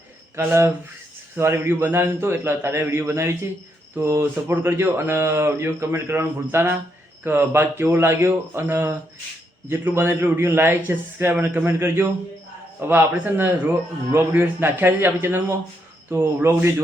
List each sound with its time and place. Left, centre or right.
0.3 s a man's voice: right